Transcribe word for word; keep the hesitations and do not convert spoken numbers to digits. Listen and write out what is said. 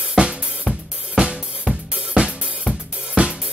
(no speech)